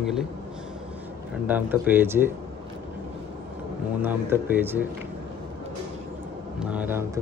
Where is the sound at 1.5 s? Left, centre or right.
Centre.